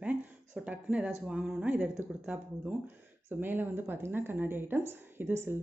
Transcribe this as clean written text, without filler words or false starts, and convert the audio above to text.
So டக்குன்னு ஏதாச்சும் வாங்கணுன்னா இதை எடுத்து கொடுத்தா போதும். ஸோ மேலே வந்து பார்த்திங்கன்னா கண்ணாடி ஐட்டம்ஸ், இது சில்வர்.